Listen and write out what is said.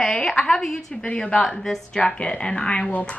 I have a YouTube video about this jacket and I will